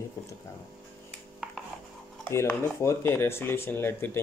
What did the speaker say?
கொடுத்துருக்காங்க. இதில் வந்து 4K ரெசல்யூஷனில் எடுத்துக்கிட்டிங்க.